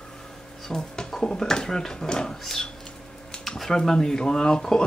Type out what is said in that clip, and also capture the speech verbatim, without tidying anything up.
So I'll cut a bit of thread first. Thread my needle, and then I'll cut a